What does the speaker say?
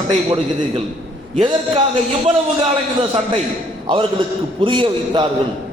சண்டை போடுகிறீர்கள்? எதற்காக இவ்வளவு காலம் இந்த சண்டை? அவர்களுக்கு புரிய வைத்தார்கள்.